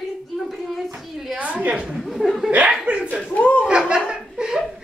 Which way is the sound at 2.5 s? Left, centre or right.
Right.